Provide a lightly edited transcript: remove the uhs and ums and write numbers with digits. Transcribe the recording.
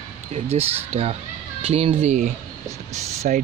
Just cleaned the side.